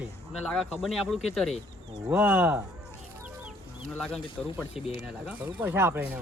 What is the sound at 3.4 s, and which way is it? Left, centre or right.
Chicken, centre.